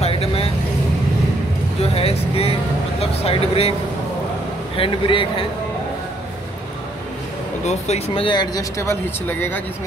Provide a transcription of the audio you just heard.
Side में जो है इसके मतलब side brake, hand brake है। तो दोस्तों इसमें जो एडजस्टेबल हिच लगेगा, जिसमें।